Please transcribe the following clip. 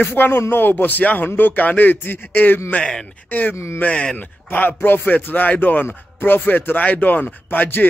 Ịfụkwanụ nnọọ ụbọchị ahụ ndị ụka na-eti amen, amen, prophet ride on, prophet ride on, paje.